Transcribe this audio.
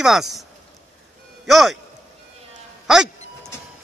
きます。よい。はい。